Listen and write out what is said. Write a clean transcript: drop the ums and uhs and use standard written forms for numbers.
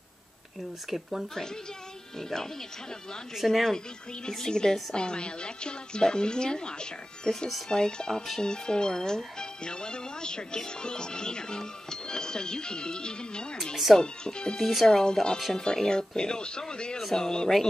You'll skip one frame. There you go. So now you see this button here. This is like the option for. No other washer gets clothes cleaner, so you can be even more amazing. So these are all the option for AirPlay. So right